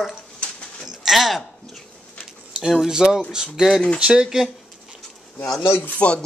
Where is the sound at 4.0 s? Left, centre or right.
Right.